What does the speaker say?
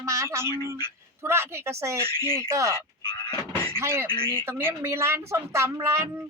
มาทำธุระที่เกษตรนี่ก็ ให้มีตรงนี้มีร้านส้มตำร้าน